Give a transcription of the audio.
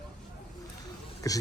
Кеше.